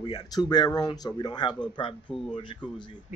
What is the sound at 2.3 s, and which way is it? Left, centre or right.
Speech, centre.